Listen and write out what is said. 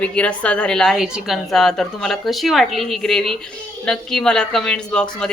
की रस्सा झालेला आहे चिकनचा. तर तुम्हाला कशी वाटली ही ग्रेव्ही, नक्की मला कमेंट्स बॉक्समध्ये.